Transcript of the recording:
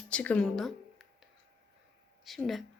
Çıkın buradan. Şimdi.